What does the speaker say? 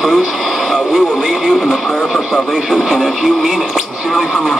Truth. We will lead you in the prayer for salvation, and if you mean it sincerely from your